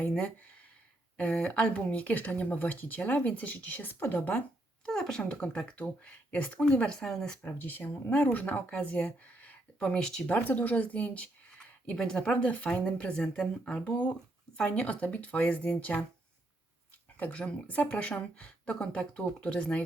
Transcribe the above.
Albumik jeszcze nie ma właściciela, więc jeśli Ci się spodoba, to zapraszam do kontaktu. Jest uniwersalny, sprawdzi się na różne okazje, pomieści bardzo dużo zdjęć i będzie naprawdę fajnym prezentem albo fajnie ozdobi Twoje zdjęcia. Także zapraszam do kontaktu, który znajdziesz.